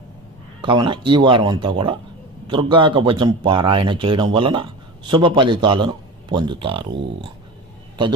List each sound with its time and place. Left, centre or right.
0.6 s a man's voice: centre